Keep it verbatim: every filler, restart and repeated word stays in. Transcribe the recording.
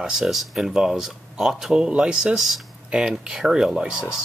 Process involves autolysis and karyolysis.